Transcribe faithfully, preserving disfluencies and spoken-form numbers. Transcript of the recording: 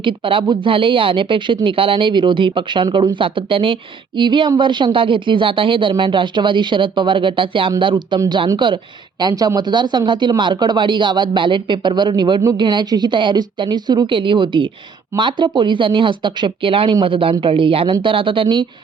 पराभूत झाले. या अनपेक्षित निकालाने विरोधी पक्षांकडून सातत्याने ईव्हीएमवर शंका घेतली जात आहे. दरम्यान राष्ट्रवादी शरद पवार गटाचे आमदार उत्तम जानकर यांच्या मतदारसंघातील मारकडवाडी गावात बॅलेट पेपरवर निवडणूक घेण्याचीही तयारी त्यांनी सुरू केली होती. मात्र पोलिसांनी हस्तक्षेप केला आणि मतदान टळले. यानंतर आता त्यांनी.